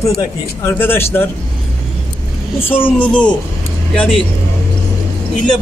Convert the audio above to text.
Buradaki arkadaşlar bu sorumluluğu yani ille.